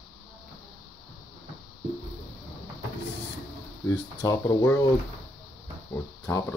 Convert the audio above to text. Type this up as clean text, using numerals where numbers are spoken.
It's top of the world, or top of the